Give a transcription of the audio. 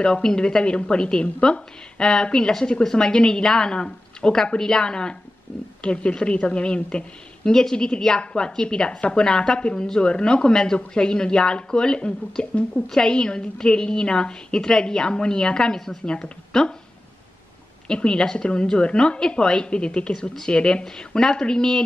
Quindi dovete avere un po' di tempo. Quindi lasciate questo maglione di lana o capo di lana, che è infeltrito ovviamente, in 10 litri di acqua tiepida saponata per un giorno, con mezzo cucchiaino di alcol, un cucchiaino di trellina e 3 di ammoniaca, mi sono segnata tutto. E quindi lasciatelo un giorno e poi vedete che succede. Un altro rimedio.